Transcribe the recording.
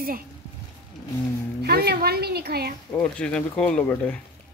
हमने वन भी नहीं खाया। और चीज़ें भी खोल लो बेटे।